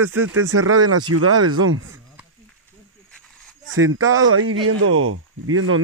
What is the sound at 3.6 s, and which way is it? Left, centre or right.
Speech, right.